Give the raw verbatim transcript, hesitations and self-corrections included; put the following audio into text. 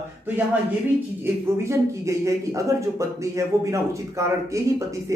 तो यहाँ ये भी चीज एक प्रोविजन की गई है कि अगर जो पत्नी है वो बिना उचित कारण के ही पति से।